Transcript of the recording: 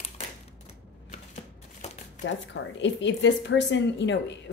Death card. If this person, you know,